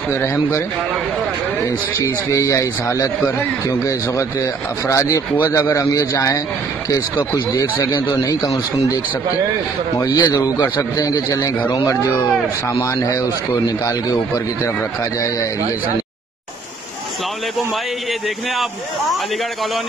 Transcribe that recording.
पे रहम करें इस चीज़ पे या इस हालत पर, क्योंकि इस वक्त अफरादी क़ुव्वत अगर हम ये चाहें कि इसको कुछ देख सकें तो नहीं कम से कम देख सकते, और ये ज़रूर कर सकते हैं कि चलें घरों में जो सामान है उसको निकाल के ऊपर की तरफ रखा जाए या एरिया से। अस्सलाम वालेकुम भाई, ये देख लें आप अलीगढ़ कॉलोनी।